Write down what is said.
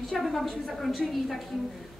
Chciałabym, abyśmy zakończyli takim